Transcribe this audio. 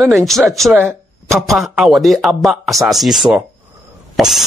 Ne ne nkyerɛkyerɛ papa a wɔde aba asase yi soɔ.